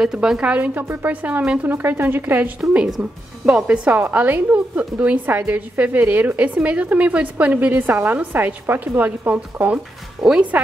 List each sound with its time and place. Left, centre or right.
0.0 s a woman's voice: centre
10.2 s speech: centre